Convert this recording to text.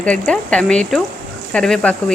గడ్డ, టమాటో, కరివేపాకు.